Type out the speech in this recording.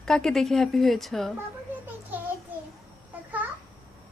কাকে দেখে হ্যাপি হয়েছ? বাবাকে দেখে, দেখো।